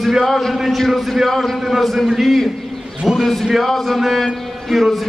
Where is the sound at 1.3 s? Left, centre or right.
Centre.